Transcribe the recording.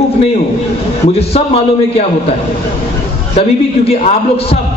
नहीं हूं, मुझे सब मालूम है क्या होता है। तभी भी, क्योंकि आप लोग सब।